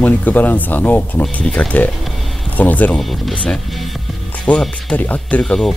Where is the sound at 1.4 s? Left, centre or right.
Left.